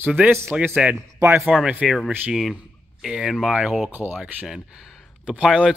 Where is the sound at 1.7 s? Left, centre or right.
Centre.